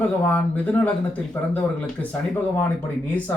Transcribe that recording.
பகவான் மிதுன லக்னத்தில் பிறந்தவர்களுக்கு சனி பகவான் இப்படி நீச